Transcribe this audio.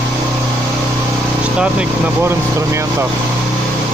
Штатный набор инструментов.